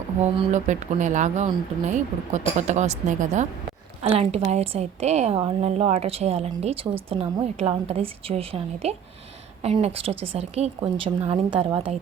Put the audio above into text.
హోమ్లో పెట్టుకునేలాగా ఉంటున్నాయి. ఇప్పుడు కొత్త కొత్తగా వస్తున్నాయి కదా, అలాంటి వైర్స్ అయితే ఆన్లైన్లో ఆర్డర్ చేయాలండి. చూస్తున్నాము ఎట్లా ఉంటుంది సిచ్యువేషన్ అనేది. అండ్ నెక్స్ట్ వచ్చేసరికి కొంచెం నానిన తర్వాత.